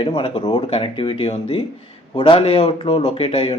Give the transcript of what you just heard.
మనకు road connectivity ఉంది. హుడా లేఅవుట్లో లొకేట్ అయి.